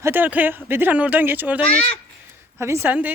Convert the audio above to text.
Hadi arkaya. Bedirhan oradan geç, oradan geç. Havin sen de.